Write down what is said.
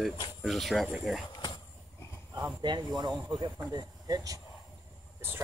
There's a strap right there. Danny, you want to unhook it from the hitch? The strap.